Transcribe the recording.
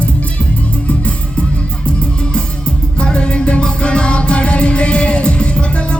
കടലിന്റെ മക്കളാ കടലിന്റെ. കടല.